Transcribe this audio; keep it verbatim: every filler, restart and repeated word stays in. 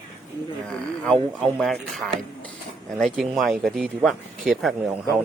อ่าเอาเอามาขาย ในเชียงใหม่ก็ดีถือว่าเขตภาคเหนือของเรา